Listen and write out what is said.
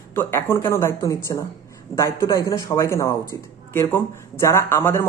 তো এখন কেন দায়িত্ব নিচ্ছে না? দায়িত্বটা এখানে সবাইকে নেওয়া উচিত। কিরকম? যারা আমাদের।